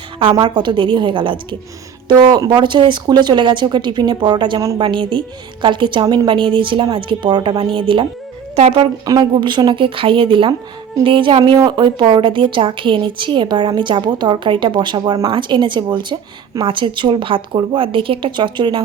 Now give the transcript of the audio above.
আমার কত দেরি হয়ে গেল আজকে। তো বড় ছেলে স্কুলে চলে গেছে, ওকে টিফিনে পরোটা যেমন বানিয়ে দিই, কালকে চাউমিন বানিয়ে দিয়েছিলাম, আজকে পরোটা বানিয়ে দিলাম। তারপর আমার গুবলু সোনাকে খাইয়ে দিলাম, দিয়ে যে আমিও ওই পরোটা দিয়ে চা খেয়ে নিচ্ছি। এবার আমি যাব তরকারিটা বসাবো, আর মাছ এনেছে বলছে, মাছের ঝোল ভাত করব। আর দেখি একটা চচ্চড়ি না।